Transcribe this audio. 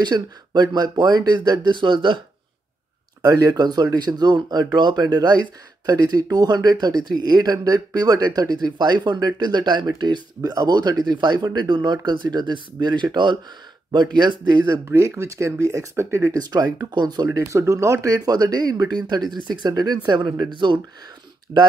But my point is that this was the earlier consolidation zone, a drop and a rise, 33,200, 33,800, pivot at 33,500. Till the time it is above 33,500, do not consider this bearish at all. But yes, there is a break which can be expected. It is trying to consolidate. So do not trade for the day in between 33,600 and 700 zone.